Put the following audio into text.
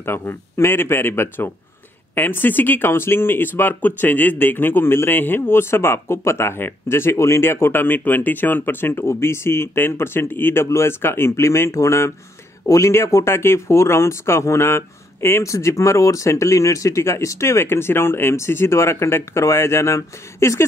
हूँ। मेरे प्यारे बच्चों, एमसीसी की काउंसलिंग में इस बार कुछ चेंजेस देखने को मिल रहे हैं, वो सब आपको पता है। जैसे all India quota में 27% OBC, 10% EWS का इम्प्लीमेंट होना, all India quota के 4 राउंड्स का होना, एम्स, जिपमर और सेंट्रल यूनिवर्सिटी का stray vacancy round MCC द्वारा कंडक्ट करवाया जाना। इसके